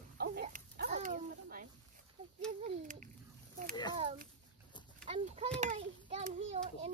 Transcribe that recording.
Okay. I'll help you. I don't mind. I'm cutting right down here and.